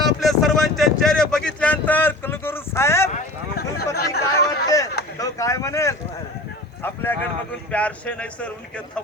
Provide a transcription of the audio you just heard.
आपले सर्वांचे चेहरे बघितल्यानंतर कुलगुरू साहेब, कुलपती काय वाटते? तो काय म्हणेल आपल्याकडे बघून? प्यार से नहीं सर, उनके.